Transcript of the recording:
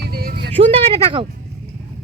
সুন্দর করে তাকাও।